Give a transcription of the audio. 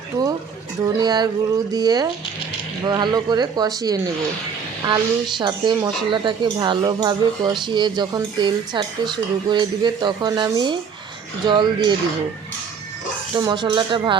একটু ধনিয়ার গুঁড়ো দিয়ে ভালো করে কষিয়ে নেব। আলুর সাথে মশলাটাকে ভালোভাবে কষিয়ে যখন তেল ছাড়তে শুরু করে দিবে তখন আমি জল দিয়ে দিব। তো মশলাটা ভালো।